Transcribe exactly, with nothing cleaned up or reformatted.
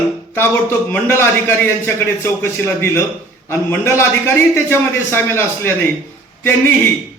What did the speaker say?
ताबडतोब मंडल अधिकारी यांच्याकडे चौकशीला दिलं आणि मंडल अधिकारी त्याच्यामध्ये सामील असल्याने त्यांनीही.